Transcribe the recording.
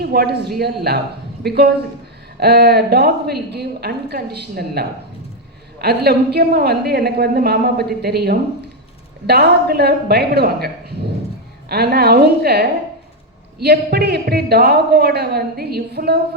What is real love, because dog will give unconditional love. அதில் முக்கியமாக வந்து எனக்கு வந்து மாமா பற்றி தெரியும். டாகில் பயப்படுவாங்க. ஆனால் அவங்க எப்படி எப்படி டாகோட வந்து இவ்வளவு.